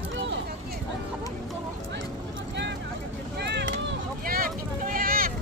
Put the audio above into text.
야, 빅토야.